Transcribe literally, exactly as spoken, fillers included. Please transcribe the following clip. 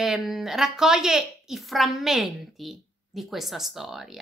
Ehm, raccoglie i frammenti di questa storia.